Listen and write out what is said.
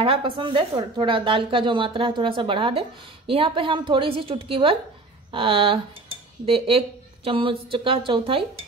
गाढ़ा पसंद है तो थोड़ा दाल का जो मात्रा है थोड़ा सा बढ़ा दे। यहाँ पे हम थोड़ी सी चुटकी भर दे, 1 चम्मच का चौथाई।